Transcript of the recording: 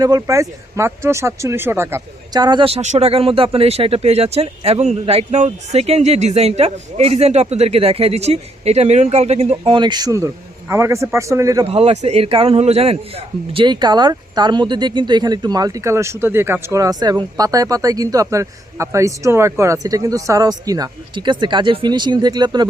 Price মাত্র 4700 টাকা। 4700 টাকার মধ্যে আপনারা এই শাড়িটা পেয়ে যাচ্ছেন। এবং right now second যে ডিজাইনটা, এই ডিজাইনটা আপনাদেরকে দেখাই দিচ্ছি। এটা মেরুন কালারটা কিন্তু অনেক সুন্দর। আমার কাছে পার্সোনালি এটা ভালো লাগছে। এর কারণ হলো জানেন, যেই কালার তার মধ্যে দিয়ে কিন্তু এখানে একটু মাল্টি কালার সুতা দিয়ে কাজ করা আছে এবং পাতায় পাতায় কিন্তু আপনার আপনার স্টোন ওয়ার্ক করা আছে। এটা কিন্তু সারাউস কিনা, ঠিক আছে? কাজের ফিনিশিং দেখলে আপনারা।